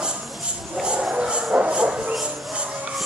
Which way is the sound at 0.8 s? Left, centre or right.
Centre.